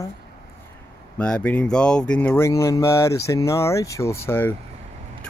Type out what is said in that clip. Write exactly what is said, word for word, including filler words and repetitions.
May have been involved in the Ringland murders in Norwich, also.